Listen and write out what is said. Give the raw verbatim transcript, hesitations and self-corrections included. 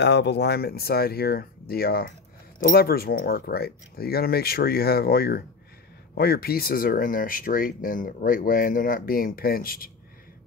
Out of alignment inside here, the uh, the levers won't work right. So you gotta make sure you have all your all your pieces are in there straight and the right way, and they're not being pinched.